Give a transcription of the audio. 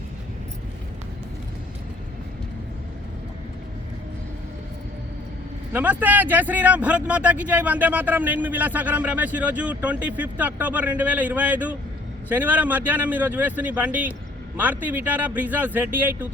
నమస్తే, జై శ్రీరామ్, భరత్ మాతాకి జై, వందే మాతరం. నేను మీ విలాసాగరం రమేష్. ఈరోజు 25th October 2025 శనివారం మధ్యాహ్నం ఈరోజు వేస్తున్న బండి మారుతి విటారా బ్రీజా ZDI.